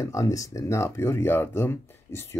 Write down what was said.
Annesinden ne yapıyor? Yardım istiyor.